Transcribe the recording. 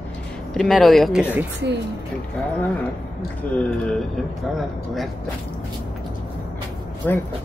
Primero Dios que sí. Sí. En cada puerta.